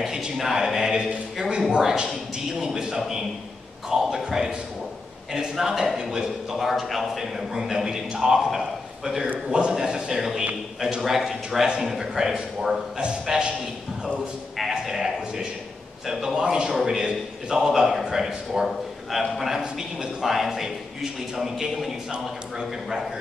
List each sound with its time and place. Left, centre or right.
0.0 s a sound: centre
1.7 s a man's voice: centre
6.6 s a man's voice: centre
11.0 s a man's voice: centre
14.6 s a man's voice: centre